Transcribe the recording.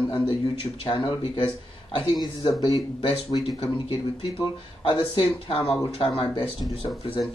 on the YouTube channel, because I think this is the best way to communicate with people. At the same time, I will try my best to do some presentation.